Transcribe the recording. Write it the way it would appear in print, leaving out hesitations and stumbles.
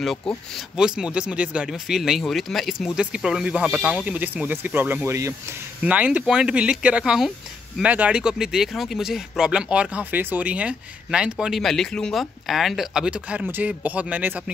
लोग को, वो स्मूथनेस मुझे इस गाड़ी में फील नहीं हो रही। तो मैं स्मूथनेस की प्रॉब्लम भी वहाँ बताऊँगा कि मुझे स्मूथनेस की प्रॉब्लम हो रही है। नाइन्थ पॉइंट भी लिख के रखा हूँ, मैं गाड़ी को अपनी देख रहा हूँ कि मुझे प्रॉब्लम और कहाँ फेस हो रही है। नाइन्थ पॉइंट ही मैं लिख लूँगा। एंड अभी तो खैर मुझे बहुत, मैंने अपनी